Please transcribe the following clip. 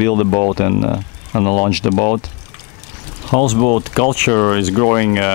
Build the boat and launch the boat. Houseboat culture is growing.